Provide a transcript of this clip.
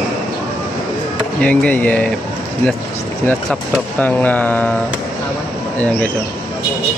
Yan guys, eh, sinasap-sap ng ayan guys, oh.